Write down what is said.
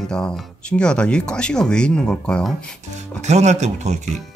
신기하다. 얘 가시가 왜 있는 걸까요? 태어날 때부터 이렇게.